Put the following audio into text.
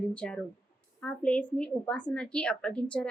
ఆ ప్లేస్ ని ఉపాసనకి అప్పగించారు.